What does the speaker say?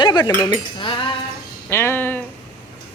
બરાબર ને મમ્મી? હા. હા.